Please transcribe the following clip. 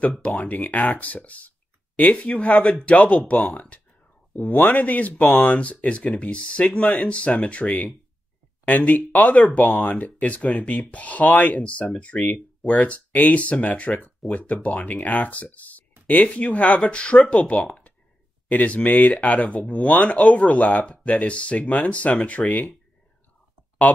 the bonding axis. If you have a double bond, one of these bonds is going to be sigma in symmetry, and the other bond is going to be pi in symmetry, where it's asymmetric with the bonding axis. If you have a triple bond, it is made out of one overlap that is sigma in symmetry, a